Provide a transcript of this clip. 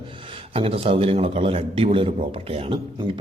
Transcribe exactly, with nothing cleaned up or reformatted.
അങ്ങനത്തെ സൗകര്യങ്ങളൊക്കെ ഉള്ള ഒരു അടിപൊളി ഒരു പ്രോപ്പർട്ടിയാണ്.